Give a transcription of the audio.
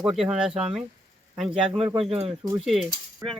కొట్టేసి స్వామి. అని చేత మీరు కొంచెం చూసి.